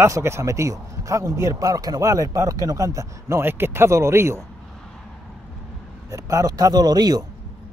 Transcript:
Que se ha metido. Cago un día, el paro es que no vale, el paro es que no canta. No, es que está dolorido. El paro está dolorido.